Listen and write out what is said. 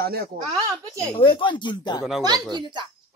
Ne ko. Pete. We kon kinta. Kon kinta.